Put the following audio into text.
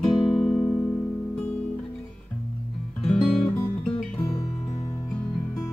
(no speech)